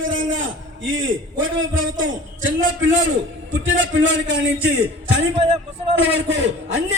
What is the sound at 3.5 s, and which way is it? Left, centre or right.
A man's voice, right.